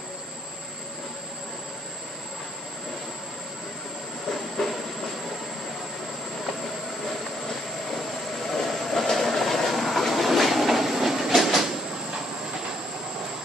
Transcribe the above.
(no speech)